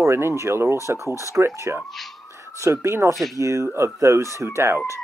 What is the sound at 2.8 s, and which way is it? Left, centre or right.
Speech, right.